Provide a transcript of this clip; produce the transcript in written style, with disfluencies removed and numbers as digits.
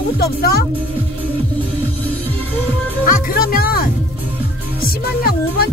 아무것도 없어? 아, 그러면 심원역 5번.